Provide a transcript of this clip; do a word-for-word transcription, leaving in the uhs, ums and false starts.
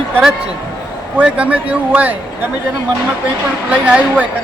કરે જ છે. કોઈ ગમે તેવું હોય, ગમે તેને મનમાં કંઈ પણ લઈને આવ્યું હોય.